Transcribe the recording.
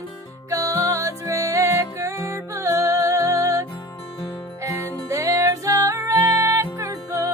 God's record book. And there's a record book.